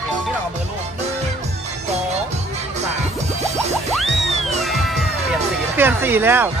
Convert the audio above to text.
พี่หน่องเอามือลูก 1 2 3เปลี่ยนสี เปลี่ยนสีแล้ว